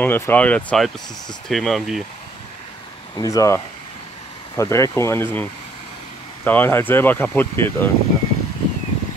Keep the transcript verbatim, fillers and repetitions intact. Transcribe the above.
Eine Frage der Zeit, bis das System irgendwie an dieser Verdreckung, an diesem, daran halt selber kaputt geht irgendwie, ne?